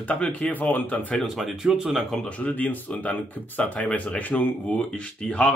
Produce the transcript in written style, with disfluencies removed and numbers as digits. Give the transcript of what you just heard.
Doppelkäfer und dann fällt uns mal die Tür zu und dann kommt der Schlüsseldienst und dann gibt es da teilweise Rechnungen, wo ich die Haare